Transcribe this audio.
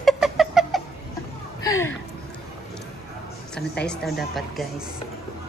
Sanitize daw dapat, guys.